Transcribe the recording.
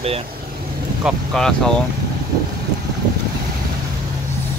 Qapqara salon.